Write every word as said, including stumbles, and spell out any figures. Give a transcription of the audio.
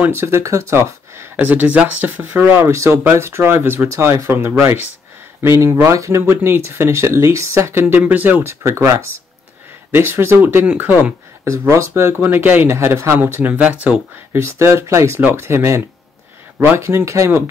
Points of the cut-off, as a disaster for Ferrari saw both drivers retire from the race, meaning Raikkonen would need to finish at least second in Brazil to progress. This result didn't come, as Rosberg won again ahead of Hamilton and Vettel, whose third place locked him in. Raikkonen came up